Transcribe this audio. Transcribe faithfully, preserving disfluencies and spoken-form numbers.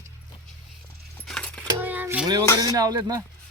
मुळे वगैरे नाही लावलेत ना?